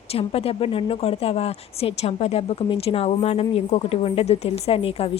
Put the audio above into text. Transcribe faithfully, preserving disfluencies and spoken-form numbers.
చెంపదెబ్బ నన్ను కొడతావా? చెంపదెబ్బకు మించిన అవమానం ఇంకొకటి ఉండదు తెలుసా నీకు ఆ.